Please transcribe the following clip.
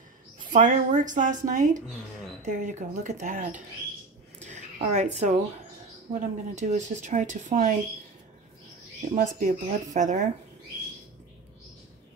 Fireworks last night. There you go. Look at that. All right, so what I'm going to do is just try to find, it must be a blood feather.